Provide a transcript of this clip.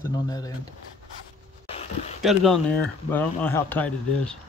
On that end. Got it on there, but I don't know how tight it is.